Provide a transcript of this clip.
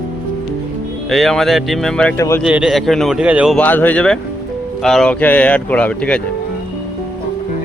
এই আমাদের team member একটা বলছে এটা একে নেবো, ঠিক আছে? ও বাদ হয়ে যাবে আর ওকে অ্যাড করা হবে, ঠিক আছে?